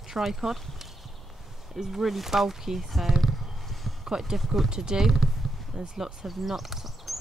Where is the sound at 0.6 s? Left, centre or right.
Centre.